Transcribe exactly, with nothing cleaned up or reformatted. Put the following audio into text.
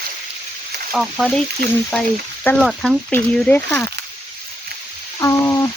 ออกพอได้กินไปตลอดทั้งปีอยู่ด้วยค่ะ อ๋อ